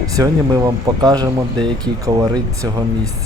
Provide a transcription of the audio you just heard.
Сьогодні ми вам покажемо деякий колорит цього місця.